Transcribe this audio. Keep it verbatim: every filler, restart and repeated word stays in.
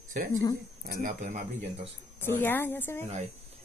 ¿Se ve? Sí, sí. Le voy a poner más brillo entonces. Sí, ya, ya se ve. Bueno, ahí.